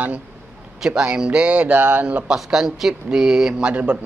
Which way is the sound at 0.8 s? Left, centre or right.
Centre.